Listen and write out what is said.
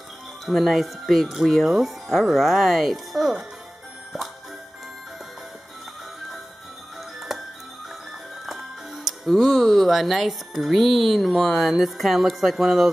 And the nice big wheels. All right. Oh. Ooh, a nice green one. This kind of looks like one of those